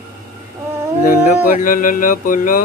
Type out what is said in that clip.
Lolo polo lolo polo.